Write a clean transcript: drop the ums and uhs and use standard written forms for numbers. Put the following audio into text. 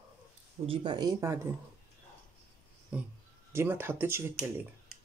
ودي بقى إيه بعد إيه؟ دي ما اتحطتش في التلاجة.